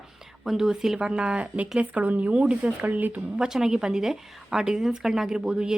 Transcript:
ಒಂದು ಸಿಲ್ವರ್ನ ನೆಕ್ಲೆಸ್ಗಳು ನ್ಯೂ ಡಿಸೈನ್ಸ್ಗಳಲ್ಲಿ ತುಂಬ ಚೆನ್ನಾಗಿ ಬಂದಿದೆ. ಆ ಡಿಸೈನ್ಸ್ಗಳನ್ನಾಗಿರ್ಬೋದು.